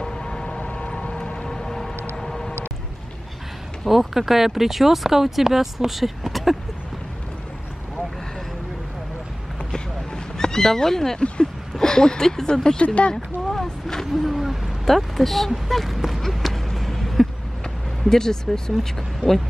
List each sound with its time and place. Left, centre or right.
0.0 s a sound: centre
1.4 s music: centre
2.1 s vehicle: centre
3.8 s speech: centre
9.7 s horse: centre
11.1 s speech: left
11.7 s speech: centre
12.8 s speech: left
13.1 s speech: centre
14.2 s a sound: centre
18.0 s speech: centre